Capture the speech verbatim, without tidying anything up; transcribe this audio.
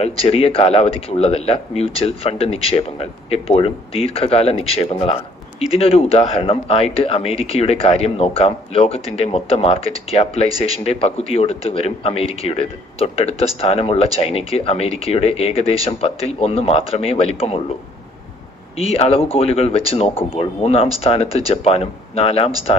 ചെറിയ കാലാവധിക്കുള്ളതല്ല. Mutual fund നിക്ഷേപങ്ങൾ എപ്പോഴും ദീർഘകാല നിക്ഷേപങ്ങളാണ്. ഇതിനൊരു ഉദാഹരണം ആയിട്ട് അമേരിക്കയുടെ കാര്യം നോക്കാം. ലോകത്തിന്റെ മൊത്ത മാർക്കറ്റ് ക്യാപിറ്റലൈസേഷന്റെ പകുതിയോടത്ത് വരും അമേരിക്കയുടേത്. തൊട്ടടുത്ത സ്ഥാനമുള്ള ചൈനയ്ക്ക് അമേരിക്കയുടെ ഏകദേശം പത്തിൽ ഒന്ന് മാത്രമേ വലിപ്പമുള്ളൂ. ഈ അളവുകോലുകൾ വെച്ച് നോക്കുമ്പോൾ മൂന്നാം സ്ഥാനത്ത് ജപ്പാനും നാലാം സ്ഥാനത്ത്.